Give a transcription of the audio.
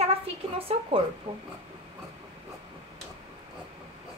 Ela fique no seu corpo.